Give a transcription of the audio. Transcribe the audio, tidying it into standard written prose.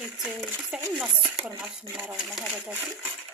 يتفاعل لنا السكر مع الخماره والماء هذا دافي.